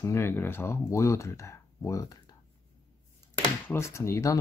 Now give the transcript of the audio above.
중요해. 그래서 모여들다, 모여들다. 클러스터는 2단어.